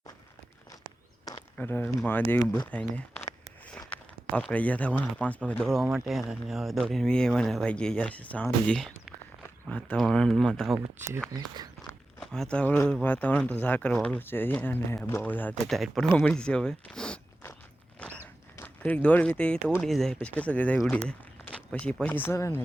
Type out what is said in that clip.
હર હર મહાદેવ બધાને. આપણે ગયા હતા 5 વાગે દોડવા માટે અને હવે દોડીને વી મને વાગી ગયા છે સાંજે. વાતાવરણમાં તો આવું જ છે કંઈક. વાતાવરણ તો ઝાકરવાળું છે અને બહુ રાતે ટાઈટ પડવા મળી છે. હવે થોડીક દોડવી તો એ તો ઉડી જાય, પછી કશે જાય ઉડી જાય, પછી પછી સરે ને.